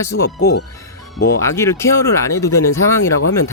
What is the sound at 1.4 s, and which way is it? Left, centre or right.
Speech, centre.